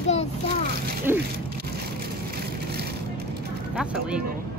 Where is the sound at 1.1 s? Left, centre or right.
Centre.